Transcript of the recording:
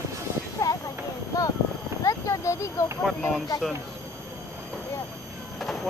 Press again. No, let your daddy go first. What nonsense. Yeah.